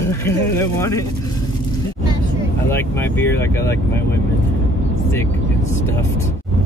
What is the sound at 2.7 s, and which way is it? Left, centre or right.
Speech, centre.